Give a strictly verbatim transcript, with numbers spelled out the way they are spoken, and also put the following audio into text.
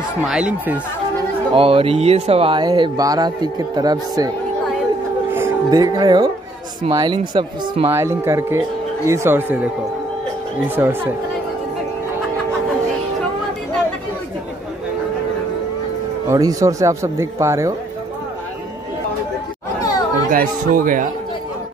Smiling face. और ये सब आए हैं बाराती के तरफ से, देख रहे हो स्माइलिंग, सब स्माइलिंग करके। इस ओर से देखो, इस ओर से और इस ओर से आप सब देख पा रहे हो। और गाइस हो गया।